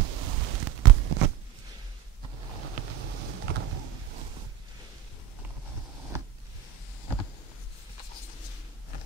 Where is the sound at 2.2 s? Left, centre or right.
Right.